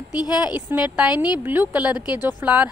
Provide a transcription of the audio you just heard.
है। इसमें tiny blue colour के जो फ्लावर।